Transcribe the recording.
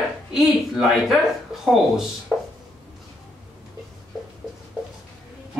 Eat like a horse.